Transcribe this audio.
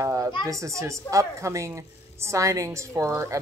This is his upcoming signings for